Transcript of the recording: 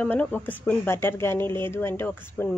మనం ఒక spoon butter కానీ లేదు అంటే ఒక స్పూన్.